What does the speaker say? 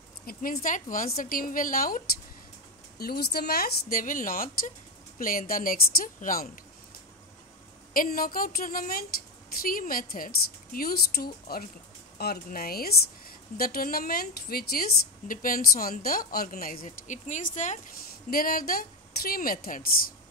It means that once the team will out, lose the match, they will not play the next round. In knockout tournament, three methods used to organize the tournament, which is depends on the organizer. It means that there are the three methods.